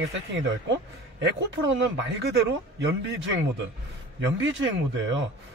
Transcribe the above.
세팅이 되어 있고, 에코프로는 말 그대로 연비 주행 모드, 연비 주행 모드예요.